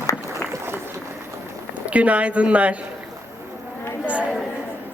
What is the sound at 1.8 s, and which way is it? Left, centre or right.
Speech, centre.